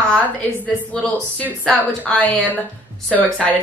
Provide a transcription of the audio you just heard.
Have is this little suit set, which I am so excited.